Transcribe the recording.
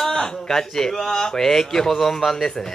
ガチ。これ永久保存版ですね。